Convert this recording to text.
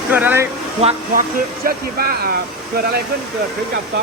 เกิดอะไรหัวคือเชื่อทีว่าเกิดอะไรขึ้นเกิดถึงกับ